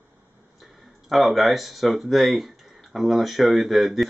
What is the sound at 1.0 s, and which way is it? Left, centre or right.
Speech, centre.